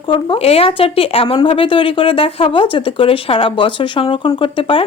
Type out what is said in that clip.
করব। এই আচারটি এমনভাবে তৈরি করে দেখাবো যাতে করে সারা বছর সংরক্ষণ করতে পারেন।